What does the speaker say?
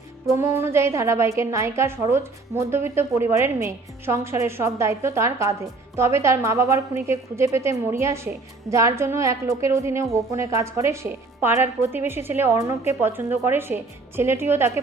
Promo অনুযায়ী ধারাবাহিকের নায়িকা সরোজ মধ্যবিত্ত পরিবারের মেয়ে, সংসারের সব দায়িত্ব তার কাঁধে। তবে তার মা বাবার খুনিকে খুঁজে পেতে মরিয়া সে, যার জন্য এক লোকের অধীনেও গোপনে কাজ করে সে। পাড়ার প্রতিবেশী ছেলে অর্ণবকে পছন্দ করে সে, ছেলেটিও তাকে।